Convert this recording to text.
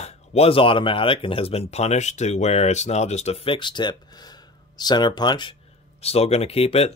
Was automatic and has been punished to where it's now just a fixed tip center punch. Still going to keep it.